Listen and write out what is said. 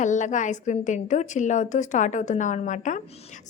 చల్లగా ice cream తింటూ chill అవుతూ స్టార్ట్ అవుతున్నాం అనమాట.